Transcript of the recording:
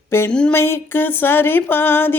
பெண்மைக்கு சரிபாதி.